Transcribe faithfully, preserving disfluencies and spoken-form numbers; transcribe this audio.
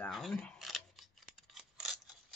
Down.